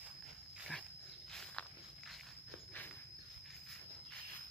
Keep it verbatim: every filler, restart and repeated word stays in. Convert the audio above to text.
ค่ะ